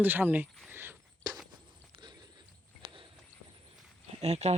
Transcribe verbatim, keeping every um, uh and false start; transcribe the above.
সামনে একা।